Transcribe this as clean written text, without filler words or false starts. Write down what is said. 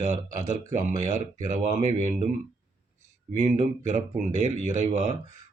அதற்கு அம்மையார், பிறவாமை வேண்டும் மீண்டும் பிறப்புண்டேல் இறைவா.